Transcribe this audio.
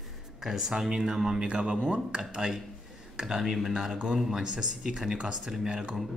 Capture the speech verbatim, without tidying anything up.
ከሳሚና ማሜ ጋር በመሆን ቀጣይ ቅዳሜ የምናደርገውን ማንቸስተር ሲቲ ከኒውካስትል የሚያደርገውን።